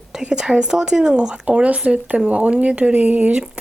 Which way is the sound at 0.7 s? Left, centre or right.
Centre.